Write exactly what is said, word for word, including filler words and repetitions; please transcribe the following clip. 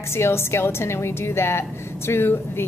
Axial skeleton, and we do that through the